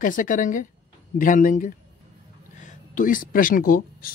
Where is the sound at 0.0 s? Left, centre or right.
Left.